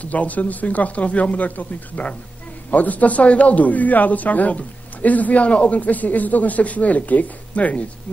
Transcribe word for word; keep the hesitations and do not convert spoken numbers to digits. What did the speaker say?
Te dansen en dat vind ik achteraf jammer dat ik dat niet gedaan heb. Oh, dus dat zou je wel doen? Ja, dat zou ik wel doen. Is het voor jou nou ook een kwestie, is het ook een seksuele kick? Nee. Niet?